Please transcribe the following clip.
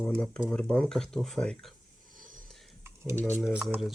На повербанках, то фейк. Вона не заряджає.